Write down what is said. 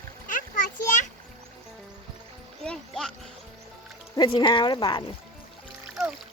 ขอเชียร์ เพิ่นสิหนาวแล้วบาดนี้ โอ้